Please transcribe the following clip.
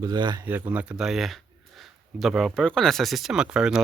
Буде, як вона кидає. Добре, прикольна ця система.